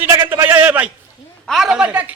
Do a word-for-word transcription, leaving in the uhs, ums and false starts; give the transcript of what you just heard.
ডাকেন তো ভাই, এই ভাই। আরে ভাই।